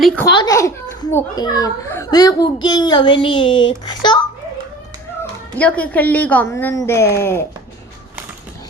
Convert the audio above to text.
거대 곡괭이. 왜 곡괭이가 왜 이리 크죠? 이렇게 클 리가 없는데.